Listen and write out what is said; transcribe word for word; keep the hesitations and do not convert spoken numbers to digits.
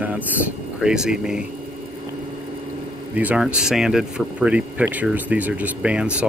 Crazy me. These aren't sanded for pretty pictures. These are just bandsaw.